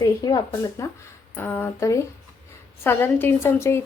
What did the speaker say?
तेही वापरलेत ना तरी साधारण 3 चमचे.